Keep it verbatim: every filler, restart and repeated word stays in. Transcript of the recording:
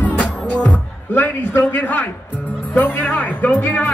Ladies, don't get hyped. Don't get hyped. Don't get hyped.